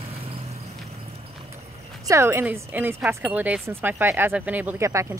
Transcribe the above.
So in these past couple of days since my fight, as I've been able to get back into